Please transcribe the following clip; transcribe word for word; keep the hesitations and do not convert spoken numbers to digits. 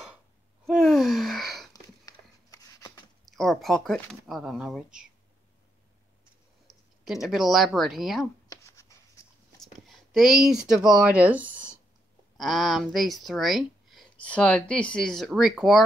Or a pocket, I don't know which. Getting a bit elaborate here. These dividers, um, these three. So this is Rick Warren.